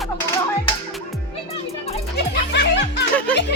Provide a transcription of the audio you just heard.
বড় হয়ে গেছে।